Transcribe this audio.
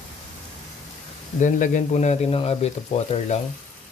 Then lagyan po natin ng a bit of water lang.